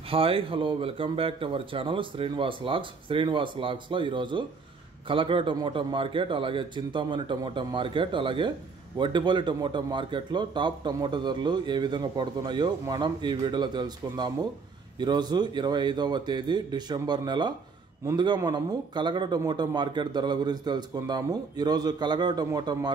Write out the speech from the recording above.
Hi hello welcome back to our channel Srinivas vlogs. Srinivas లాగ్స్లో ఈరోజు Kalakada tomato market, అలాగే Chintamani tomato market, అలాగే Vaddipalli tomato మార్కెట్లో top tomato ధరలు ఏ విధంగా పడుతున్నాయో మనం ఈ వీడియోలో తెలుసుకుందాము. ఈరోజు 25వ తేదీ డిసెంబర్ నెల. ముందుగా మనము కలకడ టమోటా మార్కెట్ ధరల గురించి తెలుసుకుందాము. ఈరోజు కలకడ టమోటా